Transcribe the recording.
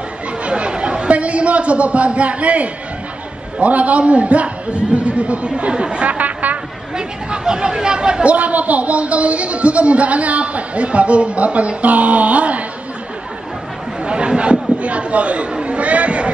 Ping 5 coba banggakne. Ora tau mundak. Ora apa-apa, wong telu iki kudu kemundakane apik. Iki bakul mbak pentol.